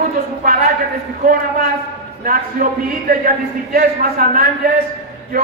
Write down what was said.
Που παράγεται στη χώρα μας να αξιοποιείται για τις δικές μας ανάγκες. Και